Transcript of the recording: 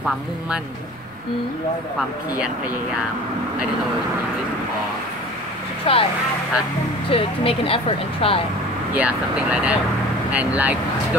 ความมุ่งมั่น ความเพียรพยายาม I don't know in English or To try. ฮะ To make an effort and try. Yeah, something like that. And like.